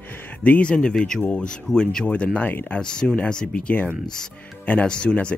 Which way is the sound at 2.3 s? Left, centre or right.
Left.